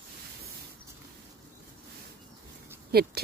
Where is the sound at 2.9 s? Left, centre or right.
Right.